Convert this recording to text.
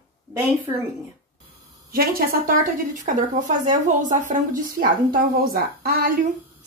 Bem firminha. Gente, essa torta de liquidificador que eu vou fazer, eu vou usar frango desfiado. Então, eu vou usar alho,